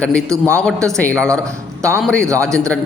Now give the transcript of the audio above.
கண்டித்து மாவட்ட செயலாளர் தாமரை ராஜேந்திரன்.